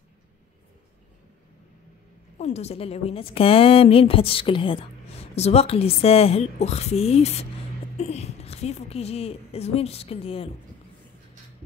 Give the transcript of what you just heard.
وندوز على العوينات كاملين بهذا الشكل هذا. زواق اللي ساهل وخفيف خفيف وكيجي زوين في الشكل ديالو.